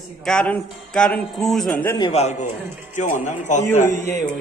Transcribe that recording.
कारण क्रुज भन्छ नेपालको, त्यो भन्दा पनि खतरा। यही हो।